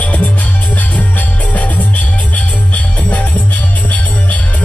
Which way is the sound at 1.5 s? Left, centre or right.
Left.